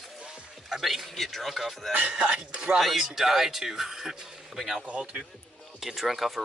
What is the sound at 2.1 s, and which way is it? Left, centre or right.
Speech, right.